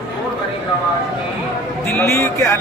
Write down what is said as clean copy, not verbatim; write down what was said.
दिल्ली के।